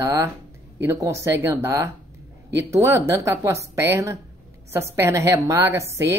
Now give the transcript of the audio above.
E não consegue andar. E tu andando com as tuas pernas, essas pernas remagas, secas.